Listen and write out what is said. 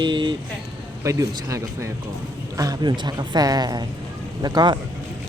ไปดื่มชากาแฟก่อน ไปดื่มชากาแฟ แล้วก็